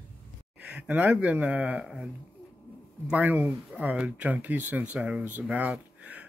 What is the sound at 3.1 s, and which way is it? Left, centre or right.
Speech, right.